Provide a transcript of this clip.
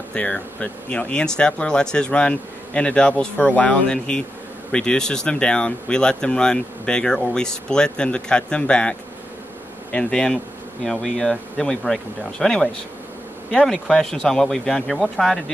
There, but you know, Ian Steppler lets his run into doubles for a while, and then he reduces them down. We let them run bigger, or we split them to cut them back, and then you know we break them down. So anyways, if you have any questions on what we've done here, we'll try to do